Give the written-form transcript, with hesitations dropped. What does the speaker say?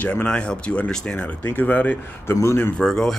Gemini helped you understand how to think about it. The moon in Virgo.